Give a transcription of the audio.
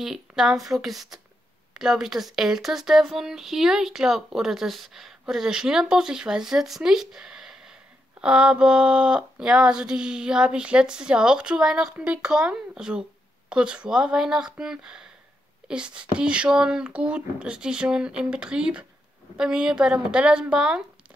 Die Dampflok ist, glaube ich, das älteste von hier. Ich glaube, oder der Schienenbus, ich weiß es jetzt nicht. Aber ja, also die habe ich letztes Jahr auch zu Weihnachten bekommen. Also kurz vor Weihnachten ist die schon gut, ist die schon im Betrieb bei mir bei der Modelleisenbahn.